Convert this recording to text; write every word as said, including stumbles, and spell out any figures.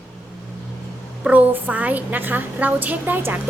โปรไฟล์นะคะ เราเช็คได้จาก